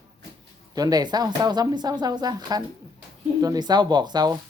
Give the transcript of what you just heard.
จนได้เซาเซาซ้ำนี่เซาเซาซะคัน จนได้เซาบอกเซา